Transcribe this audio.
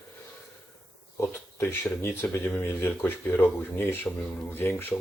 Od tej średnicy będziemy mieli wielkość pierogów mniejszą lub większą.